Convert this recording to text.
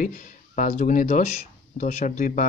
5 দুগুণে 10, 10 আর 2।